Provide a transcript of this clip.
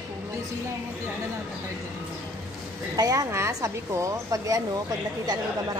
Hindi sila mo tiya na lang. Kaya nga, sabi ko, pag ano, pag nakita ng iba.